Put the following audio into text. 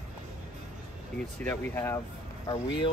You can see that we have our wheel.